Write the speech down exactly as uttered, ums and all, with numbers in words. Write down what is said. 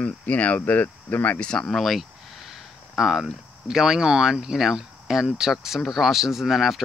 You know, that there might be something really um, going on, you know, and took some precautions. And then after